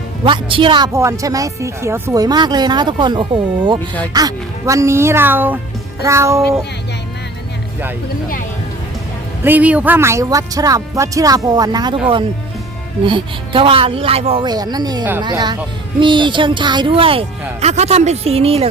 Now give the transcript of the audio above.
วชิราภรณ์ใช่ไหมสีเขียวสวยมากเลยนะคะทุกคนโอ้โห ไม่ใช่ อ่ะวันนี้เรา ใหญ่มากนะเนี่ย ใหญ่ พื้นใหญ่ รีวิวผ้าไหมวัชิราภรณ์นะคะทุกคนนี่ก็ว่าลายวอแหวนนั่นเองนะคะ มีเชิงชายด้วยอ่ะเขาทำเป็นสีนี้เหรอ?